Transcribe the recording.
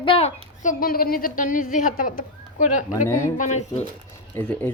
বা চোখ বন্ধ করে নিজেরটা নিজে হাতে হাতে করে মানে এরকম বানাইছি। এই যে।